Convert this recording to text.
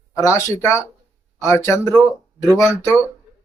Rashika, Chandru, Dhruvanth.